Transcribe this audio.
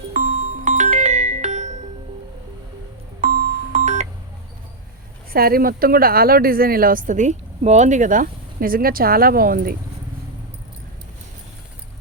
శారీ మొత్తం కూడా all over design ఇలా వస్తుంది. బాగుంది కదా, నిజంగా చాలా బాగుంది.